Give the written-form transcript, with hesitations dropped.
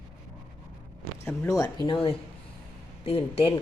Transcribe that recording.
สำรวจพี่น้องเอ้ย ตื่นเต้น